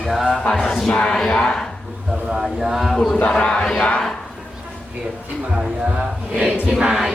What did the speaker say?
ยะ ปัจฉิมายะ อุตรายะ อุตรายะ เหตุทิมายะ เหติมา